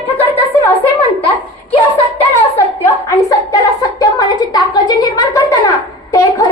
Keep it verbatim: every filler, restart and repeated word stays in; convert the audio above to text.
करत असताना असे म्हणतात की असत्याला असत्य आणि सत्याला सत्य मानाची ताकद जे निर्माण करतं ना, ते खरं.